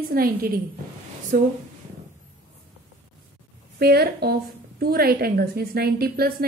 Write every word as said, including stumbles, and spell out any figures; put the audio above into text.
Ninety degree. So pair of two right angles means ninety plus.